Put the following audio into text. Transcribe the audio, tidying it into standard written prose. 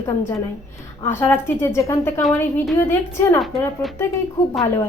Welcome জানাই। আশা রাখছি যে যেখান থেকে আমার এই ভিডিও দেখছেন আপনারা প্রত্যেকেই খুব ভালো।